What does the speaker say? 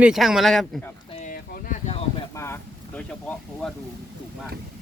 นี่ช่างมาแล้วครับ ครับแต่เขาน่าจะออกแบบมาโดยเฉพาะเพราะว่าดูสูงมาก